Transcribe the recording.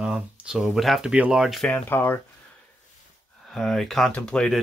So it would have to be a large fan power. I contemplated